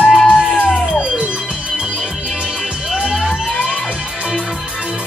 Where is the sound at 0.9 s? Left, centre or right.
Right.